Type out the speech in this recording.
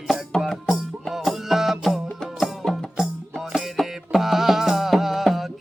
একবার মৌলা বলো মনে রে।